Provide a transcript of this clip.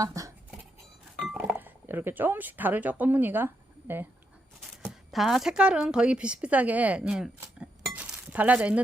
이렇게 조금씩 다르죠, 꽃무늬가. 네. 다 색깔은 거의 비슷비슷하게 발라져 있는.